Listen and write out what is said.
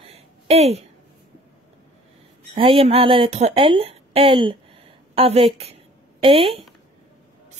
É. هي مع la lettre L، L avec É.